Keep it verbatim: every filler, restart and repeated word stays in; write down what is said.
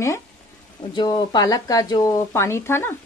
जो पालक का जो पानी था ना।